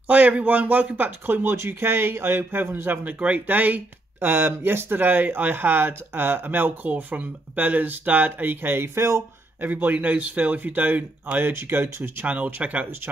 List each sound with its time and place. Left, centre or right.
0.1 s speech: centre
9.6 s speech: right